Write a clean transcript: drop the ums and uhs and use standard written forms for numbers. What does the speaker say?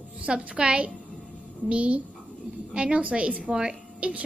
Subscribe me, and also it's for